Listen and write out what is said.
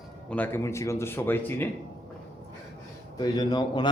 ওনাকে মুন্সিগঞ্জ সবাই চিনে, তো এই জন্য।